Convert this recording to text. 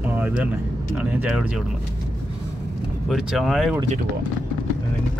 ആ ഇത് തന്നെ ആണ് ഞാൻ ചായ കുടിച്ച ഇവിടുന്ന്. ഒരു ചായ കുടിച്ചിട്ട് പോവാം. നിങ്ങൾക്ക്.